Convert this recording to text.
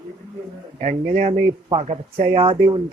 എങ്ങനെയാണ് ഈ പകർച്ചവ്യാധി?